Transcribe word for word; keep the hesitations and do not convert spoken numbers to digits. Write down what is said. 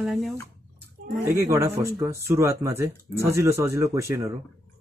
एक एकवटा फर्स्टको सुरुवातमा चाहिँ सजिलो सजिलो क्वेसनहरू।